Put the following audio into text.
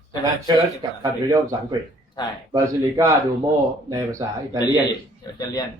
ใช่ไหม church กับ cathedral ภาษาอังกฤษ ใช่ Basilica Duomo ในภาษาอิตาเลียน อิตาเลียน